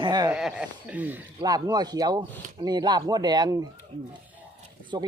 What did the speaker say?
ลาบงัวเขียว อันนี้ลาบงัวแดง สุก